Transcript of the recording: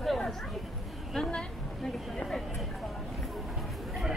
なんない？なんかさ。